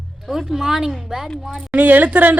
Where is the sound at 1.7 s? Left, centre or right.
Right.